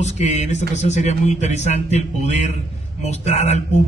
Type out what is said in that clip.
Que en esta ocasión sería muy interesante el poder mostrar al público.